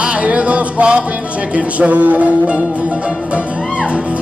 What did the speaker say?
I hear those squawking chickens so.